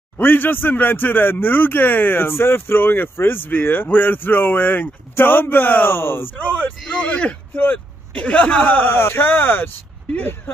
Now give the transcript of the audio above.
We just invented a new game. Instead of throwing a frisbee, we're throwing dumbbells. Throw it, throw it, throw it. Yeah. Catch. Yeah.